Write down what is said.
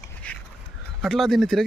అట్లా దీన్ని తిరిగి.